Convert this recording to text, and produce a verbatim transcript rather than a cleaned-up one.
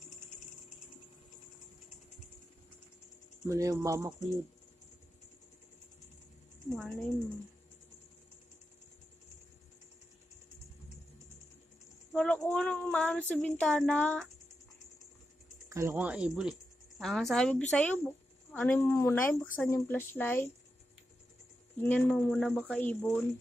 Mali yung mama ko yun. Malay mo. Wala ko nang maano sa bintana. Kala ko nga ibon eh. Ang sabi ko sa'yo, ano mo muna, buksan yung flashlight. Tingnan mo muna baka ibon.